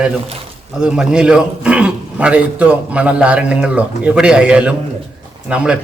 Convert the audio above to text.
അത് മഞ്ഞിലോ മഴയത്തോ മണലാരണ്യങ്ങളിലോ എവിടെയായാലും നമ്മളെ.